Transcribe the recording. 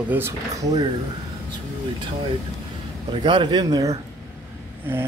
This would clear. It's really tight, but I got it in there.